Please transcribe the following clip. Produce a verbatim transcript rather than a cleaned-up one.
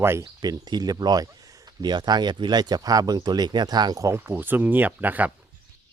ไว้เป็นที่เรียบร้อย เดี๋ยวทางแอดวิไลจะพาเบิ่งตัวเลขแนวทางของปู่ซุ่มเงียบนะครับ